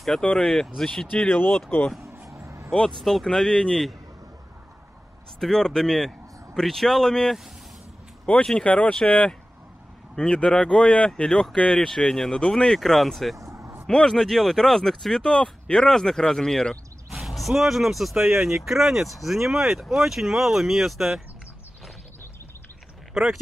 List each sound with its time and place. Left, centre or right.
0.2 s speech: centre
1.3 s speech: left
2.4 s vehicle: right
2.7 s speech: centre
5.4 s speech: centre
8.6 s speech: left; by 13.4 s centre
13.4 s a sound: right
13.8 s speech: centre
17.1 s speech: centre
23.2 s speech: centre